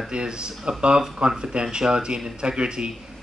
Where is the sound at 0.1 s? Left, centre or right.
Right.